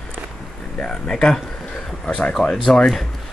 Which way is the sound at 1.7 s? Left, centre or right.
Left.